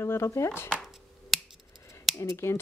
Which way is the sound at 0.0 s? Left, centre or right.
Left.